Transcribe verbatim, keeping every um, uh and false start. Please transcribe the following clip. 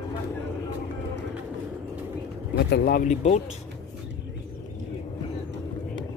What a lovely boat.